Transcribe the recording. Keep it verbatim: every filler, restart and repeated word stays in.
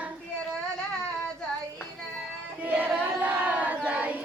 पेरला जाईन. पेरला जाईन.